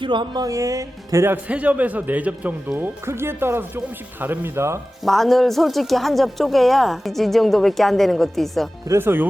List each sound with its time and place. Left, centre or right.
0.0 s speech: right
0.4 s speech: right
1.5 s speech: centre; by 4.8 s right
5.0 s speech: centre
8.9 s speech: right